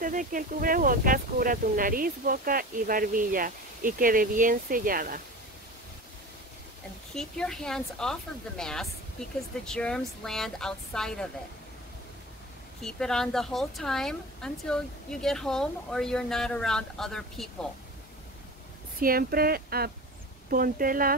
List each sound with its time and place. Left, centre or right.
0.0 s speech: right
7.2 s speech: centre
12.8 s speech: centre
18.9 s speech: right